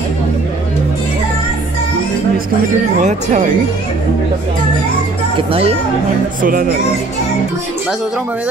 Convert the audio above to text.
इसका मटेरियल बहुत अच्छा है भाई। कितना ये? 16,000 का। मैं सोच रहा हूँ।